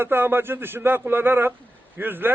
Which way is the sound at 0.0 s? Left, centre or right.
Right.